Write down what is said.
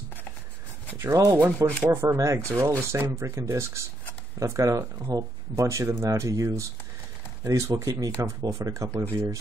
Which are all 1.44 megs. They're all the same freaking discs. But I've got a whole bunch of them now to use. And these will keep me comfortable for a couple of years.